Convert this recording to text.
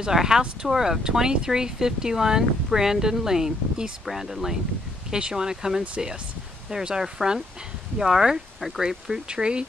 Here's our house tour of 2351 Brandon Lane, East Brandon Lane, in case you want to come and see us. There's our front yard, our grapefruit tree.